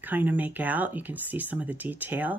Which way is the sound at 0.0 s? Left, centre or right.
Centre.